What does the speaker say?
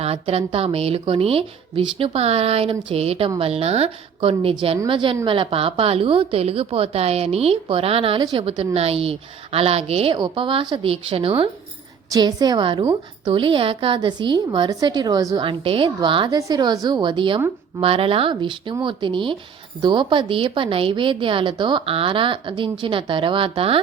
రాత్రంతా మేలుకొని విష్ణు పారాయణం చేయటం వలన కొన్ని జన్మ జన్మల పాపాలు తొలగిపోతాయని పురాణాలు చెబుతున్నాయి. అలాగే ఉపవాస దీక్షను చేసేవారు తొలి ఏకాదశి మరుసటి రోజు అంటే ద్వాదశి రోజు ఉదయం మరలా విష్ణుమూర్తిని ధూపదీప నైవేద్యాలతో ఆరాధించిన తర్వాత.